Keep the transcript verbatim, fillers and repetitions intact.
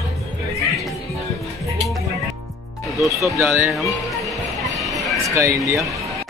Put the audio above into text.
तो दोस्तों अब जा रहे हैं हम स्काई इंडिया।